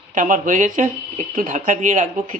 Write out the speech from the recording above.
এটা আমার হয়ে গেছে, একটু ঢাকা দিয়ে রাখবো।